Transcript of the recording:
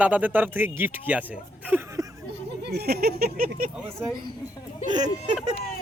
দাদাদের তরফ থেকে গিফট কি আছে? অবশ্যই।